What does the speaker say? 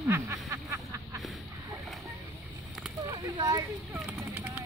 He's like,